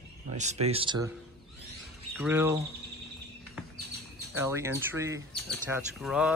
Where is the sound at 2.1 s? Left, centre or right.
Centre.